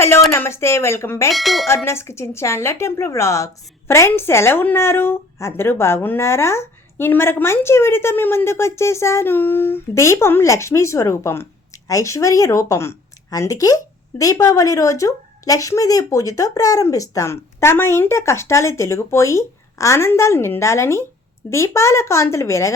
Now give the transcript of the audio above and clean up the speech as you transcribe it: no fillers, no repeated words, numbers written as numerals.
Hello నమస్తే, welcome back to Aruna's kitchen channel temple vlogs. Friends, ఎలా ఉన్నారు? అందరూ బాగున్నారా? నేను మరొక మంచి వీడియోతో మీ ముందుకు వచ్చేసాను. దీపం లక్ష్మీ స్వరూపం, ఐశ్వర్య రూపం. అందుకే దీపావళి రోజు లక్ష్మీదేవి పూజతో ప్రారంభిస్తాం. తమ ఇంట కష్టాలు తొలగిపోయి ఆనందాలు నిండాలని, దీపాల కాంతులు.